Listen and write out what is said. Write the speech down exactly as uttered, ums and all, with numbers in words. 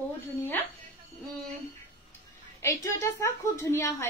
বহুত ধুনীয়া। এইটো এটা চাওক, খুব ধুনীয়া হয়।